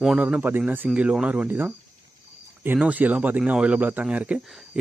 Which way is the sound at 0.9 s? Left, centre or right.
Centre.